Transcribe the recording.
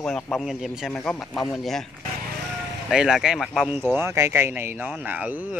Quay mặt bông nha anh chị mình xem có mặt bông anh chị ha. Đây là cái mặt bông của cái cây này, nó nở.